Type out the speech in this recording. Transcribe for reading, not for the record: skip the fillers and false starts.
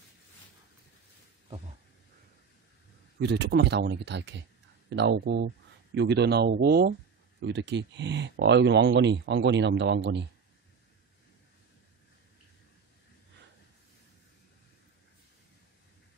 봐봐. 여기도 조그맣게 나오네. 이게 다 이렇게 나오고, 여기도 나오고, 여기도 이렇게. 와, 여기는 왕건이 나옵니다. 왕건이.